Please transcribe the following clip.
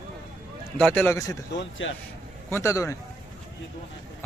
दात्याला कसे तर? 2-4. कोणता दोन आहे?